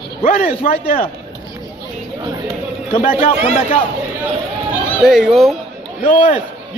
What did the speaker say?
Run it, it's right there. Come back out, come back out. There you go. Lewis.